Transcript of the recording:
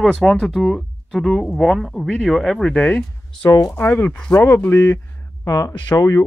Always want to do one video every day, so I will probably show you